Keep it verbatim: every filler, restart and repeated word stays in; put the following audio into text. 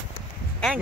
And